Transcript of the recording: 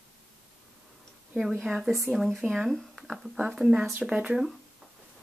Here we have the ceiling fan up above the master bedroom.